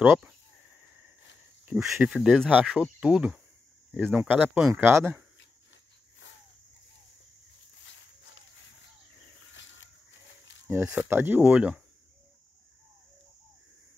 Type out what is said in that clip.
tropa. Que o chifre deles rachou tudo. Eles dão cada pancada. E aí só tá de olho, ó.